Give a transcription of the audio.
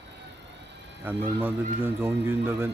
Yani normalde biliyorsunuz 10 günde ben